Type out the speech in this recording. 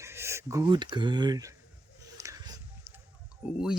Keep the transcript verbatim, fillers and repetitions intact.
Good girl. ওই।